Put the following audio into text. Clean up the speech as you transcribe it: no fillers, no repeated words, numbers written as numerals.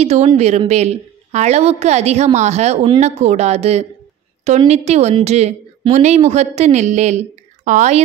தூண் விரும்பேல். அளவுக்கு அதிகமாக உண்ணக்கூடாது. 91. முனைமுகத்து நில்லேல்.